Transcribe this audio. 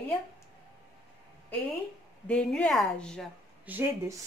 Et des nuages. J'ai des.